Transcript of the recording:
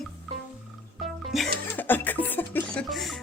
Akıl sen.